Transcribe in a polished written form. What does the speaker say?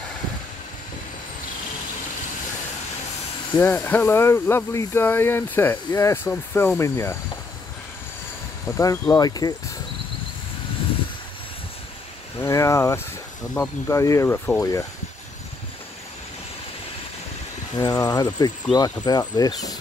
Yeah, hello, lovely day, ain't it? Yes, I'm filming you. I don't like it. Yeah, that's a modern day era for you. Yeah, I had a big gripe about this.